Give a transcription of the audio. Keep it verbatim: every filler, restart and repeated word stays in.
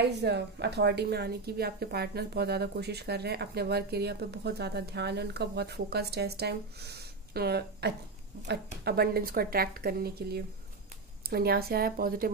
Authority में आने की भी आपके पार्टनर्स बहुत ज़्यादा कोशिश कर रहे हैं, अपने वर्क एरिया पे बहुत ज़्यादा ध्यान है उनका, बहुत फोकस्ड है इस टाइम अबंडेंस को अट्रैक्ट करने के लिए। एंड यहाँ से आया पॉजिटिव।